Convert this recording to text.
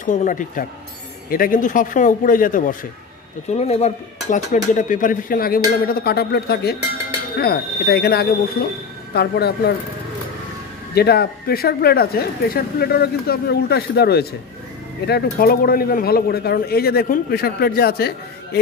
করবো না ঠিকঠাক, এটা কিন্তু সবসময় উপরে যেতে বসে। তো চলুন এবার ক্লাচ প্লেট যেটা পেপারিফিকেশন আগে বললাম, এটা তো কাটা প্লেট থাকে, হ্যাঁ, এটা এখানে আগে বসলো। তারপরে আপনার যেটা প্রেশার প্লেট আছে, প্রেশার প্লেটেরও কিন্তু আপনার উল্টা সিধা রয়েছে, এটা একটু ফলো করে নেবেন ভালো করে, কারণ এই যে দেখুন প্রেশার প্লেট যে আছে, এই।